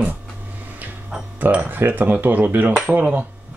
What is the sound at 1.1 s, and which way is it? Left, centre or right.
Speech, centre.